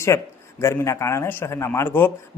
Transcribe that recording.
છે. ગરમીના કારણે શહેરના માર્ગો.